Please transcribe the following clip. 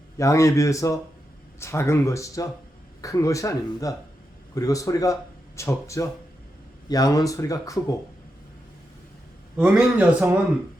양에 비해서 작은 것이죠. 큰 것이 아닙니다. 그리고 소리가 적죠. 양은 소리가 크고. 음인 여성은